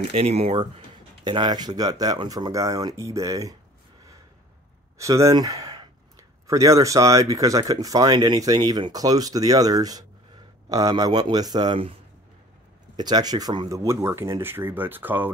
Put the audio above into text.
Anymore, and I actually got that one from a guy on eBay. So then for the other side, because I couldn't find anything even close to the others, I went with, it's actually from the woodworking industry, but it's called